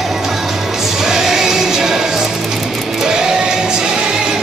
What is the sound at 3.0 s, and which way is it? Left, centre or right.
Music, right.